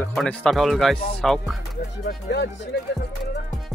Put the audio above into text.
এখন ষ্টাৰ্ট হ'ল গাইজ, চাওক।